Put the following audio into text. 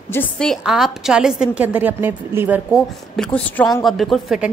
जिससे आप 40 दिन के अंदर ही अपने लीवर को बिल्कुल स्ट्रांग और बिल्कुल फिट एंड।